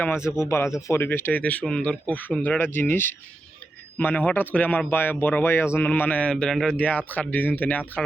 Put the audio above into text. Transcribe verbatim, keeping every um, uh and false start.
আমার কাছে খুব ভালো আছে, পরিবেশটা এতে সুন্দর, খুব সুন্দর একটা জিনিস। মানে হঠাৎ করে আমার ভাই, বড় ভাই একজনের মানে ব্লেন্ডার দিয়ে হাত কাট দিয়ে দিন, হাত কাট।